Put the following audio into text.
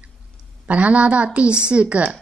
把它拉到第四个。